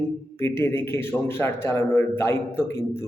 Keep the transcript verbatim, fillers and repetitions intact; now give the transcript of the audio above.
পেটে রেখে সংসার চালানোর দায়িত্ব কিন্তু।